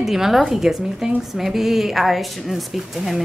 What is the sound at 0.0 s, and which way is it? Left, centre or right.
A woman's voice, centre.